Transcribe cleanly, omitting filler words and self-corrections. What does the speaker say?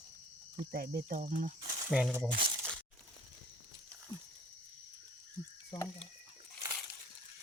อยู่ใต้ใบตองเนาะ แม่นครับผม สองดอก